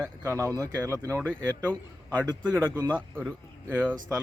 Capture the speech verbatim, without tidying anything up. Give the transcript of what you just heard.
കാണാവുന്നത്. കേരളത്തിനോട് ഏറ്റവും അടുത്ത് കിടക്കുന്ന ഒരു ഏഹ്, സ്ഥലം.